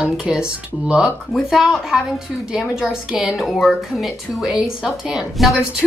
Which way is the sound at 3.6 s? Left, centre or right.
Centre.